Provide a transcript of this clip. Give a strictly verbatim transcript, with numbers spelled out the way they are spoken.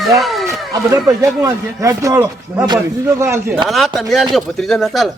આ બધા પૈસા કોણ આલશે? હેડજો હળો. મારા ભત્રીજો કોણ આલશે? ના ના, તમે આલજો, ભત્રીજા ના ચાલે.